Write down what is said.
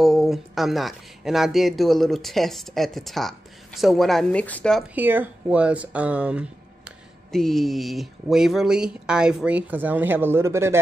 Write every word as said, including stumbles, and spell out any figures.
I'm not. And I did do a little test at the top. So what I mixed up here was um, the Waverly Ivory, because I only have a little bit of that.